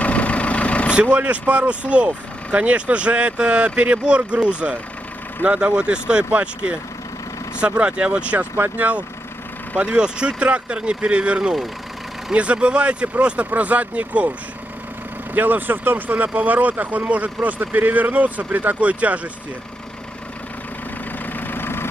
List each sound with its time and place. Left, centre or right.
0.0 s vehicle: left
1.1 s speech: right
9.8 s speech: centre
15.3 s speech: right
21.3 s vehicle: left